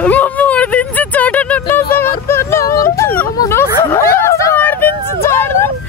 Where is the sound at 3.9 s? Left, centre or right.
Centre.